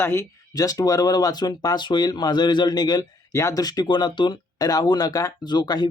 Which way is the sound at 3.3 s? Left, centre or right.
Left.